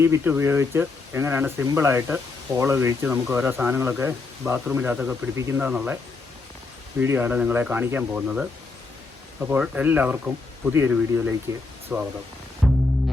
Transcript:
ഈ ബിറ്റ് ഉപയോഗിച്ച് എങ്ങനെയാണ് സിമ്പിളായിട്ട് ഹോള് വീഴിച്ച് നമുക്ക് ഓരോ സാധനങ്ങളൊക്കെ ബാത്റൂമിനകത്തൊക്കെ പിടിപ്പിക്കുന്നതെന്നുള്ള വീഡിയോ ആണ് നിങ്ങളെ കാണിക്കാൻ പോകുന്നത്. അപ്പോൾ എല്ലാവർക്കും പുതിയൊരു വീഡിയോയിലേക്ക് സ്വാഗതം.